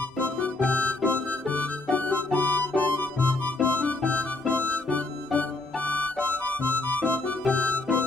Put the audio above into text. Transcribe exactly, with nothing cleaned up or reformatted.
(no speech)